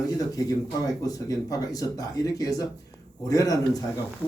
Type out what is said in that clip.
당시도 개경파가 있고 서경파가 있었다. 이렇게 해서 고려라는 사회가.